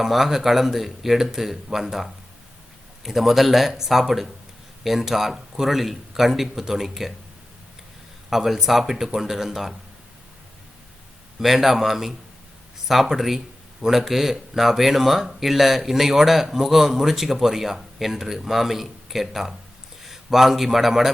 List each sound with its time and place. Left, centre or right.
0.0 s speech: centre
8.3 s speech: centre
11.3 s a man's voice: centre